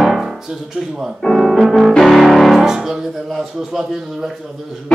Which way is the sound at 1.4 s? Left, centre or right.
Centre.